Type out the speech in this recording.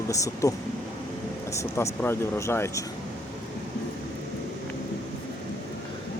Висоту. Висота справді вражаюча.